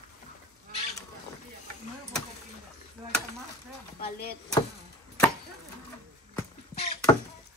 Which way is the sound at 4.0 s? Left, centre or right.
Left.